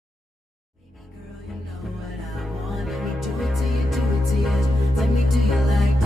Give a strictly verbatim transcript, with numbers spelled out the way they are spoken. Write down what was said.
Baby girl, you know what I want. Let me do it to you, do it to you. Let me do you like.